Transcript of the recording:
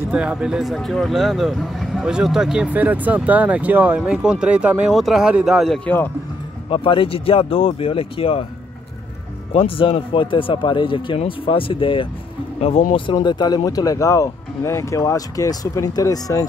Terra, beleza? Aqui Orlando. Hoje eu tô aqui em Feira de Santana, aqui, ó. Eu me encontrei também outra raridade aqui, ó. Uma parede de adobe, olha aqui, ó. Quantos anos pode ter essa parede aqui? Eu não faço ideia. Mas vou mostrar um detalhe muito legal, né? Que eu acho que é super interessante.